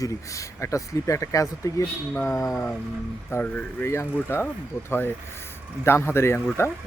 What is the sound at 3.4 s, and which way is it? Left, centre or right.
Speech, centre.